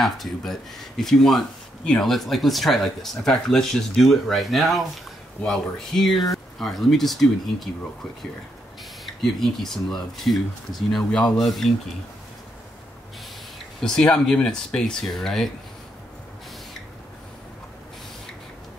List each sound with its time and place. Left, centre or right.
0.0 s speech: centre
9.0 s speech: centre
13.7 s speech: centre